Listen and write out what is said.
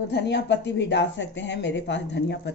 तो धनिया पत्ती भी डाल सकते हैं, मेरे पास धनिया पत्ती।